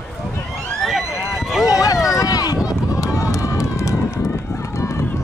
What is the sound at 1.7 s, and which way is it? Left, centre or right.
Run, left.